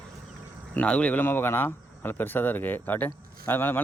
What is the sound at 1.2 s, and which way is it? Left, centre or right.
Speech, left.